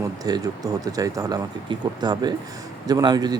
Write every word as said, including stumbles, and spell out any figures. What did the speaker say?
মধ্যে যুক্ত হতে চাই, তাহলে আমাকে কি করতে হবে? যেমন আমি যদি